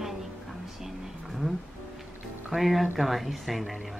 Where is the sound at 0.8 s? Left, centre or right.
Centre.